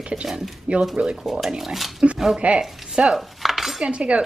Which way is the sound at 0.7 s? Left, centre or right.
Right.